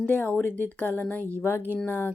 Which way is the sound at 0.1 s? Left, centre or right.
Left.